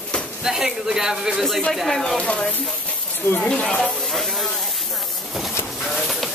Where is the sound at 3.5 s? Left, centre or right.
Centre.